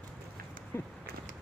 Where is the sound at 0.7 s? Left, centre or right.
Left.